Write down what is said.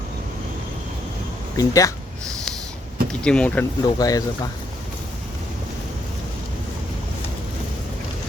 पिंट्या, किती मोठा डोका आहे याचा पा.